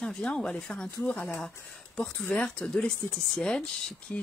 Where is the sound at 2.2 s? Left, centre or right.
Left.